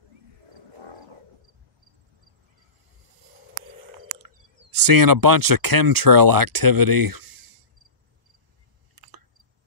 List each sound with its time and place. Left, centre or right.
0.7 s wild animals: right
4.2 s speech: right
8.9 s chewing: right